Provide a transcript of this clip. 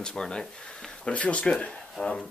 Tomorrow night, but it feels good.